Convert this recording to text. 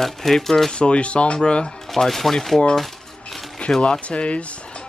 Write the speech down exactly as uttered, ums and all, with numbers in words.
That paper, Soleil Sombre by twenty-four Kilates.